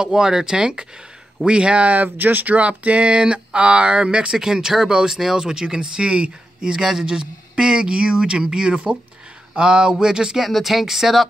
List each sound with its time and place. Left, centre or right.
0.0 s a man's voice: centre
1.9 s speech: right
4.3 s speech: centre
6.7 s a man's voice: centre
10.4 s speech: centre